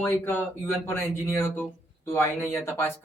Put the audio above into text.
એક યુએન પણ એન્જિનિયર હતો, તો આવીને અહીંયા તપાસ.